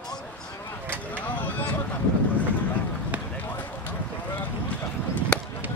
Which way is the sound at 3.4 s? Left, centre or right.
Left.